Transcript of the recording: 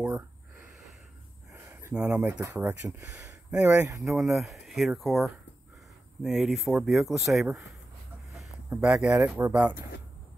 If not, I'll make the correction. Anyway, I'm doing the heater core, the 84 Buick LeSabre. We're back at it. We're about